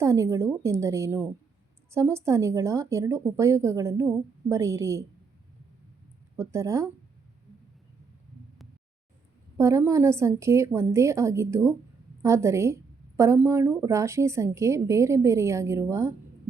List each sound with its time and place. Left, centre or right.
0.0 s a woman's voice: centre
6.3 s a woman's voice: centre
9.6 s a woman's voice: centre